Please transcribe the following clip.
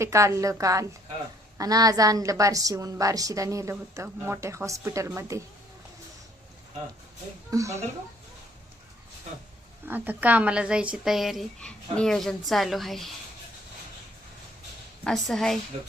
ते काढलं काल आणि आज आणलं बार्शीहून. बार्शीला नेलं होतं मोठ्या हॉस्पिटलमध्ये. आता कामाला जायची तयारी, नियोजन चालू आहे. असं आहे.